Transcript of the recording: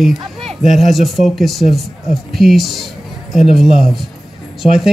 That has a focus of peace and of love. So I thank